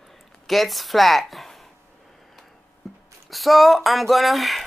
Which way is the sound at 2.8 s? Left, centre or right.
Centre.